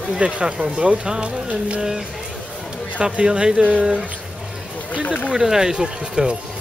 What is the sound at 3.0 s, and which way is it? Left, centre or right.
Music, right.